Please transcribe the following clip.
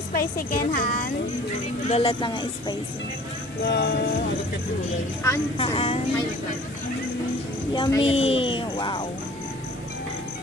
Spicy ken han. Dalat lang nga spicy. Na ano ka ulan. Haan. Yummy. Wow.